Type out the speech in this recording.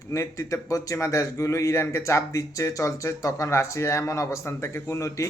নেতৃত্বে পশ্চিমা দেশগুলো ইরানকে চাপ দিচ্ছে চলছে, তখন রাশিয়া এমন অবস্থান থেকে কোনোটি।